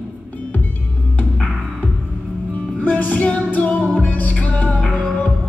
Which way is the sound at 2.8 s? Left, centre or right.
Left.